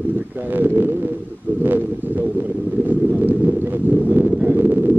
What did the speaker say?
Така е, да дойдем в село Преникърско,